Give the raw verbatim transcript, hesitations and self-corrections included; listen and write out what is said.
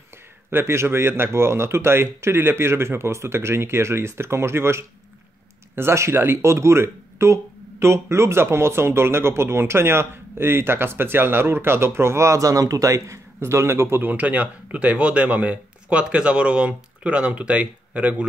Lepiej, żeby jednak była ona tutaj, czyli lepiej, żebyśmy po prostu te grzejniki, jeżeli jest tylko możliwość, zasilali od góry. Tu, tu lub za pomocą dolnego podłączenia i taka specjalna rurka doprowadza nam tutaj z dolnego podłączenia tutaj wodę. Mamy wkładkę zaworową, która nam tutaj reguluje.